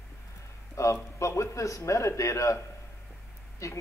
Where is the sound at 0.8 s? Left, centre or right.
Left.